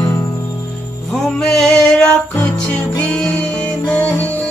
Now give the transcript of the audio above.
वो मेरा कुछ भी नहीं।